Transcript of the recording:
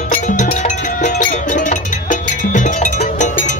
(no speech)